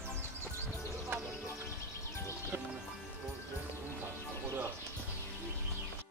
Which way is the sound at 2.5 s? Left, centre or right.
Right.